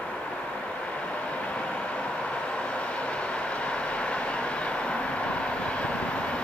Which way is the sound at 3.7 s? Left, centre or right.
Left.